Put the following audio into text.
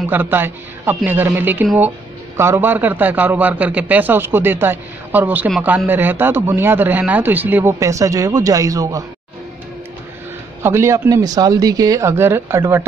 करता है अपने घर में, लेकिन वो कारोबार करता है, कारोबार करके पैसा उसको देता है और वो उसके मकान में रहता है, तो बुनियाद रहना है, तो इसलिए वो पैसा जो है वो जायज़ होगा। अगली आपने मिसाल दी कि अगर।